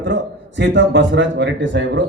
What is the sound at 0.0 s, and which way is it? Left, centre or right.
A man's voice, right.